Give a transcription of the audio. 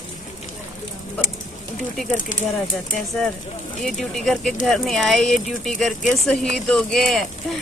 Duty करके घर आ जाते हैं सर, ये ड्यूटी करके घर नहीं आए, ये ड्यूटी करके शहीद हो गए।